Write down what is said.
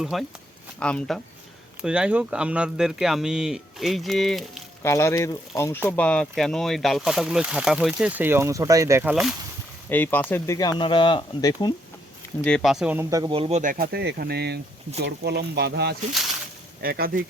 হয় আমটা। তো যাই হোক, আপনাদেরকে আমি এই যে কালারের অংশ বা কেন এই ডালপাতাগুলো ছাঁটা হয়েছে সেই অংশটাই দেখালাম। এই পাশের দিকে আপনারা দেখুন যে পাশে অনুপদাকে বলবো দেখাতে, এখানে জোড় কলম বাঁধা আছে একাধিক।